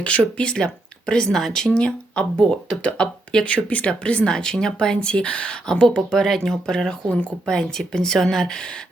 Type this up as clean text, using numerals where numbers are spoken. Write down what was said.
Якщо після призначення або, тобто, якщо після призначення пенсії або попереднього перерахунку пенсії пенсіонер